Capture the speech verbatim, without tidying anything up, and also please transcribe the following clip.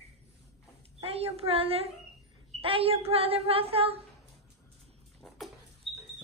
That your brother? That your brother, Russell?